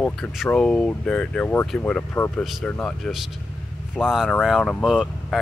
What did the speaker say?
More controlled. They're working with a purpose. They're not just flying around amok.